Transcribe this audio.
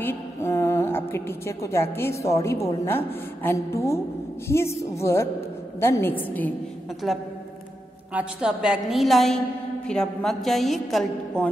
आपके टीचर को जाके सॉरी बोलना and do his work the next day. मतलब आज तो आप बैग नहीं लाए, फिर आप मत जाइए, कल।